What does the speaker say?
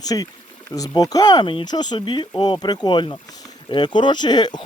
Ще й з боками, нічого собі. О, прикольно. Коротше,